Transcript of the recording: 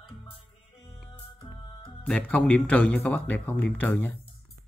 Đẹp không điểm trừ nha các bác, đẹp không điểm trừ nha.